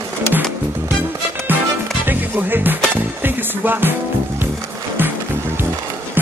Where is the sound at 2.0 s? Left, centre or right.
Right.